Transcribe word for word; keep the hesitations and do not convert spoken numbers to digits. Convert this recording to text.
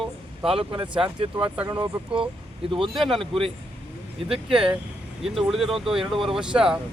ತಾಲೂಕನ್ನ ಶಾಂತಿಯುತವಾಗಿ ತಗೊಂಡು ಹೋಗ್ಬೇಕು. ಇದು ಒಂದೇ ನನ್ನ ಗುರಿ. ಇದಕ್ಕೆ ಇನ್ನು ಉಳಿದಿರೋದು ಎರಡೂವರೆ ವರ್ಷ.